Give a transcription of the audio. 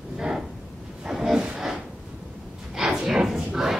That's yours, it's mine.